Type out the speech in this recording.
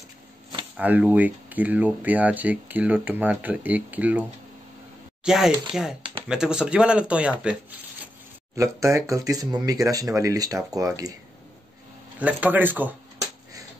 आलू 1 किलो, प्याज 1 किलो, टमाटर 1 किलो। क्या है क्या है? मैं तेरे को सब्जी वाला लगता हूँ यहाँ पे? लगता है गलती से मम्मी के राशन वाली लिस्ट आपको आ गई। ले पकड़ इसको।